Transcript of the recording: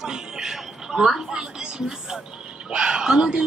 ご案内いたします。 Wow. この電